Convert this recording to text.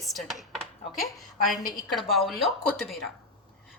అండి. Okay, and ఇక్కడ బౌల్లో కొత్తిమీర.